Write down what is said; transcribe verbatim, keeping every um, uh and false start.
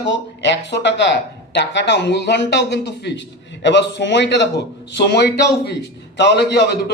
দেখো, একশো টাকা, টাকাটা মূলধনটাও কিন্তু ফিক্সড। এবার সময়টা দেখো, সময়টাও ফিক্সড। তাহলে কি হবে? দুটো।